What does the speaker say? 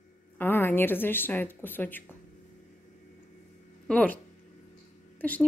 А, не разрешает кусочек. Лорд, ты ж не